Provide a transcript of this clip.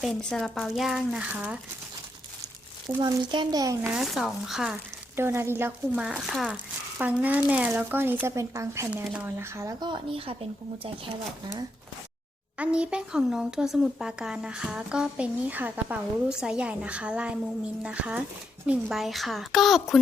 เป็นซาลาเปาย่างนะคะ อูมามิแก้มแดงนะ2ค่ะ โดนาริลคุมะค่ะ ปังหน้าแมวแล้วก็นี้จะเป็นปังแผ่นแนวนอนนะคะ แล้วก็นี่ค่ะเป็นพวงกุญแจแครอทนะ อันนี้เป็นของน้องตัวสมุทรปราการนะคะ ก็เป็นนี่ค่ะกระเป๋ารูปไซส์ใหญ่นะคะ ลายมูมินนะคะ1ใบค่ะ ก็ขอบคุณ